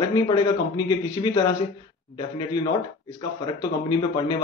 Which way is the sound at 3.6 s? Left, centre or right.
Centre.